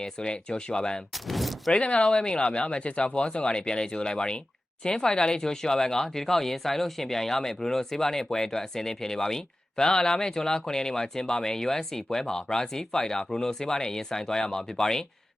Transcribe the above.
ဆိုတဲ့ Joshua Van။ ပရိသတ်များတော့ပဲမင်္ဂလာများ Manchester Force ကနေပြန်လည်ကြိုလိုက်ပါရင်ချင်းဖိုက်တာလေး Joshua Van ကဒီတစ်ခေါက်ရင်ဆိုင်လို့ရှင်ပြန်ရမယ့် Bruno Silva နဲ့ပွဲအတွက်အဆင်သင့်ဖြစ်နေပါပြီ။ဗန်ဟာလာမယ့်ဇွန်လ9ရက်နေ့မှာကျင်းပမယ့် UFC ပွဲမှာ Brazil Fighter Bruno Silva နဲ့ရင်ဆိုင်သွားရမှာဖြစ်ပါတယ်။